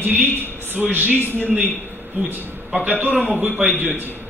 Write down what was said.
Определить свой жизненный путь, по которому вы пойдете.